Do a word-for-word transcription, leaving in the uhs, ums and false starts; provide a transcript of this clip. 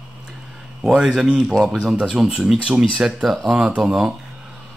Voilà les amis pour la présentation de ce Myxomycète. En attendant,